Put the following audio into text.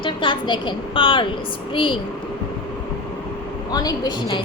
এটার কাজ দেখেন, পার্ল স্প্রিং অনেক বেশি নাইস।